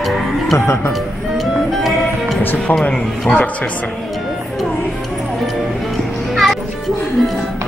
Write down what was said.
슈퍼맨 동작 취했어.